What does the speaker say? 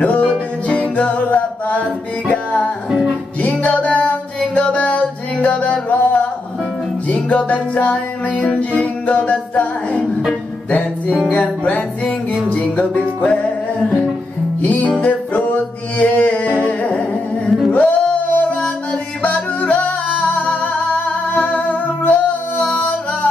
Oh, the jingle hop has begun. Jingle bell, jingle bell, jingle bell rock. Jingle bell time in jingle bell time. Dancing and prancing in Jingle Bell Square. In the frosty air. Oh,